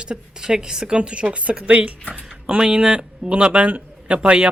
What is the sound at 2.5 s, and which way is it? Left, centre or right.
A woman's voice, right.